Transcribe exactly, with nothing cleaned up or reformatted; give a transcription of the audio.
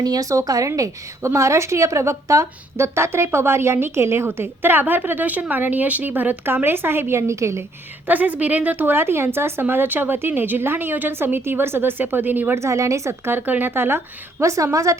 So Karande व महाराष्ट्रीय प्रवक्ता दत्तात्रय पवार यांनी केले होते. तर आभार प्रदर्शन माननीय श्री भरत कांबळे साहेब यांनी केले. तसेच बिरेंद्र थोरात यांचा समाजाच्या वतीने जिल्हा नियोजन समितीवर सदस्यपदी निवड झाल्याने सत्कार करण्यात आला व समाजातील.